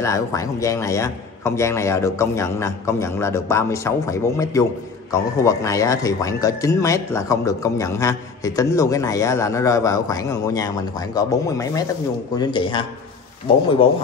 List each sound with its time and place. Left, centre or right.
0.0 s speech: centre